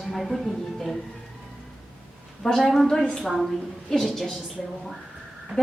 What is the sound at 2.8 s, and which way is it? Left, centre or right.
Speech, centre.